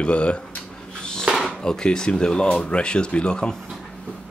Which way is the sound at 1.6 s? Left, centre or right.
Centre.